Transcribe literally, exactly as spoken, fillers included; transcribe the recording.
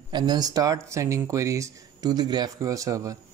and then start sending queries to the GraphQL server.